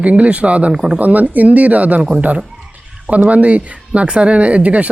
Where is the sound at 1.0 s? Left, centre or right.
Right.